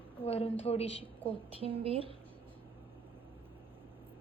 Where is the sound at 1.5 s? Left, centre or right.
Centre.